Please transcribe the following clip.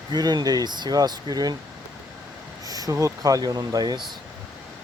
Gürün'deyiz. Sivas Gürün Şuhut Kanyonu'ndayız.